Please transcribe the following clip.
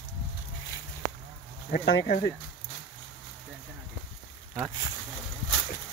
Hetang ikan sih. Hah?